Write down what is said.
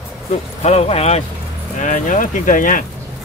Hello các bạn ơi, nhớ kiên trì nha.